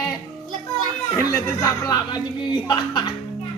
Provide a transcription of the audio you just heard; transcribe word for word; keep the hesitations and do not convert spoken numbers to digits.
Lĕ tơ sa plap aja ni.